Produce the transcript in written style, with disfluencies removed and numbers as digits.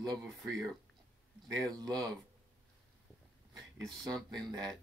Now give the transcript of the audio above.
Love Affair, their love is something that